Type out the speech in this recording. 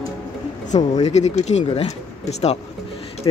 そう、焼肉キングねでした。